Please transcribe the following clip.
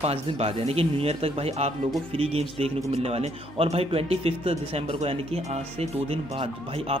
5 दिन बाद यानी कि न्यू ईयर तक भाई आप लोगों को फ्री गेम्स देखने को मिलने वाले हैं। और भाई 25 दिसंबर को यानी कि आज से 2 दिन बाद भाई आप।